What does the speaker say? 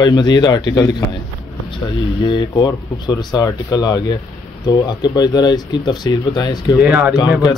भाई मज़ीद आर्टिकल दिखाएं। अच्छा जी, ये एक और खूबसूरत सा आर्टिकल आ गया। तो आकिब भाई ज़रा इसकी तफसील बताएं, इसके ऊपर काम।